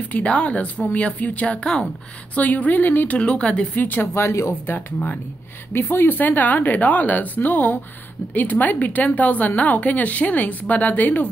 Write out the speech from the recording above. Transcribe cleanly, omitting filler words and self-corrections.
$50 from your future account. So you really need to look at the future value of that money. Before you send $100, no, it might be 10,000 now, Kenya shillings, but at the end of